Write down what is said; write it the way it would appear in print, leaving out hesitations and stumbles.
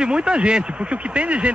Muita gente, porque o que tem de gente.